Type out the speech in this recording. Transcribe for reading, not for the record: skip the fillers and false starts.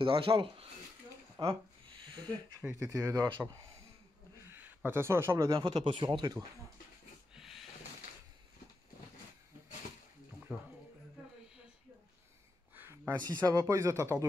T'es dans la chambre? Ah? Je croyais que t'étais dans la chambre. Ah, de toute façon, la chambre, la dernière fois, t'as pas su rentrer, toi. Donc là. Ah, si ça va pas, ils t'attends.